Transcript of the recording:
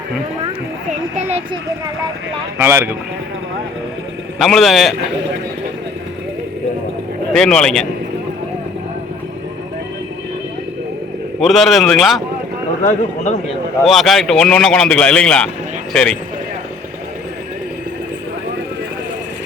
சென்டர்ல வச்சிருக்க நல்லா இருக்குல்ல? நல்லா இருக்குது. நம்மளுதாங்க தேன் வாழைங்க. ஒரு தாரம் இருந்ததுங்களா? ஓ, கரெக்ட். ஒன்று ஒன்றா கொண்டாந்துக்கலாம் இல்லைங்களா? சரி.